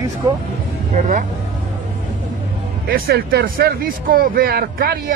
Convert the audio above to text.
Disco, ¿verdad? Es el tercer disco de Arcaria.